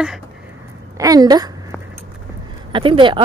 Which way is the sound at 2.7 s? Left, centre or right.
Centre.